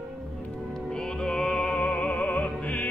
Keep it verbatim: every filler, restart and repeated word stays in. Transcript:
Куда ты?